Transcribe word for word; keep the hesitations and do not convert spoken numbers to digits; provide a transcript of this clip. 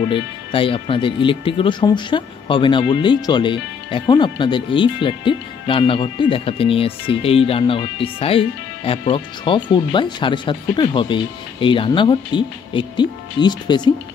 বোর্ডের, তাই আপনাদের ইলেকট্রিকেরও সমস্যা হবে না বললেই চলে। এখন আপনাদের এই ফ্ল্যাটটির রান্নাঘরটি দেখাতে নিয়ে এসেছি। এই রান্নাঘরটির সাইজ অ্যাপ্রক্স ছ ফুট বাই সাড়ে সাত ফুটের হবে। এই রান্নাঘরটি একটি ইস্ট ফেসিং।